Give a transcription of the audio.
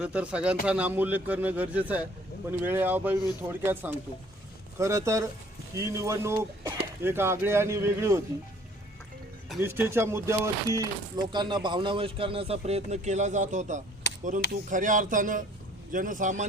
खरं तर सगळ्यांचा नामोल्लेख करणं गरजेचं आहे, पण वेळेअभावी मी थोडक्यात सांगतो. खरं तर ही निवडणूक एक आगळी आणि वेगळी होती. निष्ठेच्या मुद्द्यावरती लोकांना भावनावश करण्याचा प्रयत्न केला जात होता, परंतु खऱ्या अर्थानं जनसामान्य.